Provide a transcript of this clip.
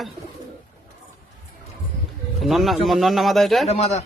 নন্না মাদা এটা? এটা মাদা।